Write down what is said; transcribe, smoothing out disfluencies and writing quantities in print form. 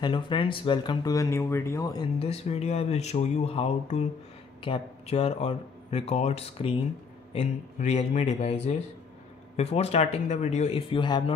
Hello friends, welcome to the new video. In this video I will show you how to capture or record screen in Realme devices. Before starting the video, if you have not